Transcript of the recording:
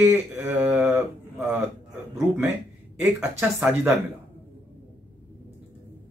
रूप में एक अच्छा साझेदार मिला।